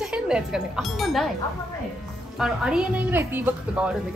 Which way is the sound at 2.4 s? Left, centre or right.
Centre.